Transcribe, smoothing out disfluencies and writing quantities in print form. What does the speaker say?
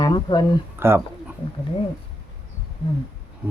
ามเพิ่น ครับ เพิ่นก็เลย